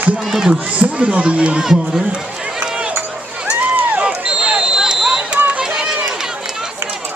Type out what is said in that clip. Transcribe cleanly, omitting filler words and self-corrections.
Down number 7 on the year to Carter.